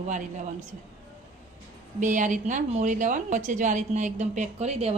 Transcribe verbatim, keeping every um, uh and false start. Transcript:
વારી લેવાનું છે. બે આ રીતના મોરી લેવાનું, વચ્ચે જો આ રીતના એકદમ પેક કરી દેવાનું.